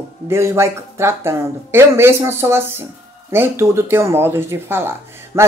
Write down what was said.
Deus vai tratando. Eu mesma sou assim. Nem tudo tem um modo de falar. Mas